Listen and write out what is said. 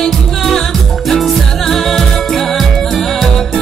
Hekima na busara.